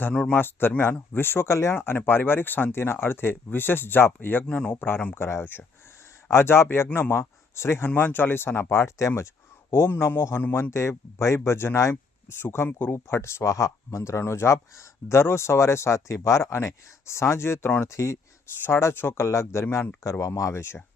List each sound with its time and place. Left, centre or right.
0.1 s speech: left
0.3 s speech: left
1.5 s speech: left
1.7 s speech: left
2.7 s speech: left
4.4 s speech: left
5.1 s speech: left
7.9 s speech: left
9.7 s speech: left
10.5 s speech: left
11.4 s speech: left
17.8 s speech: left
18.7 s speech: left
20.1 s speech: left